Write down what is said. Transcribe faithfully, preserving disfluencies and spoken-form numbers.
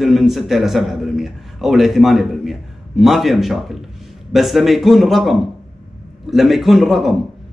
من ستة إلى سبعة بالمئة أو إلى ثمانية بالمئة، ما فيها مشاكل. بس لما يكون الرقم لما يكون الرقم.